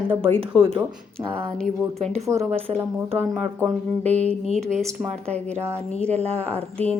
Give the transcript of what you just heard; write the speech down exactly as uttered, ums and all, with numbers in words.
ಅಂತ ಬೈದು ಹೋದರು. ನೀವು twenty four hours ಎಲ್ಲ ಮೋಟ್ರ್ ಆನ್ ಮಾಡ್ಕೊಂಡು ನೀರು ವೇಸ್ಟ್ ಮಾಡ್ತಾಯಿದ್ದೀರಾ, ನೀರೆಲ್ಲ ಅರ್ಧಿ.